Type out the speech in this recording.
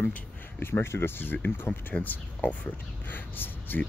Ich möchte, dass diese Inkompetenz aufhört. Sie